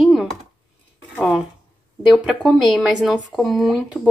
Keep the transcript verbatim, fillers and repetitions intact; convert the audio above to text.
Ó, deu pra comer, mas não ficou muito bom.